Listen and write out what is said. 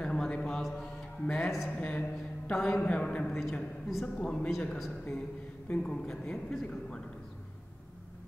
है हमारे पास, मैस है, टाइम है और टेम्परेचर, इन सब को हम मेजर कर सकते हैं, तो इनको हम कहते हैं फिजिकल क्वांटिटीज़।